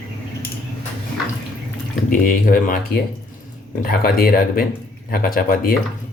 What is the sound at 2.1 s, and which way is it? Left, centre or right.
Speech, left.